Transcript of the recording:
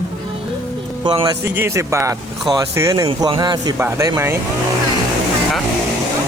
พวงละ20 บาท ขอซื้อหนึ่งพวง50 บาทได้ไหม ฮะ?